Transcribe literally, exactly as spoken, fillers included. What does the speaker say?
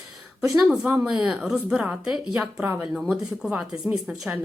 Почнемо з вами розбирати, як правильно модифікувати зміст навчальної.